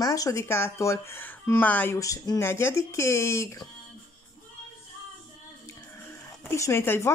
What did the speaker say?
2-ától május 4-éig. Ismét egy